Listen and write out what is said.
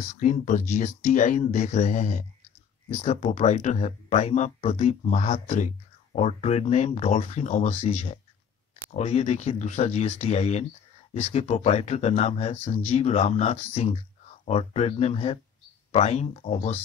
Screen पर GSTIN देख रहे हैं, इसका प्रोपराइटर है प्राइमा प्रदीप महात्रे और trade name dolphin overseas है। और ये देखिए दूसरा GSTIN, इसके प्रोपराइटर का नाम है संजीव रामनाथ सिंह और ट्रेड नेम है प्राइम।